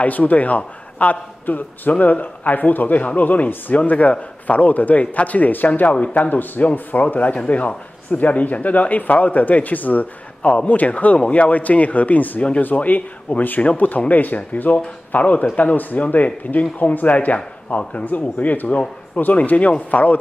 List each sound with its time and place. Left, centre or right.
0.0 s a man's voice: left